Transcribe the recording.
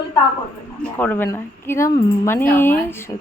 করবে না কিরম মানে।